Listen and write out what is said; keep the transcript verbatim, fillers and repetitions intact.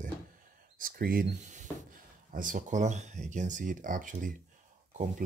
The screen. As for color, you can see it actually completely.